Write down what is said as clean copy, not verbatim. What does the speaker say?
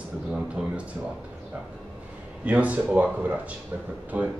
Stabilant, to mi je oscilator. Evo ga. I on se ovako vraća. Dakle, to je